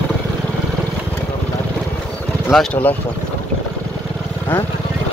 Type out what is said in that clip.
Last हो, last हो। हाँ।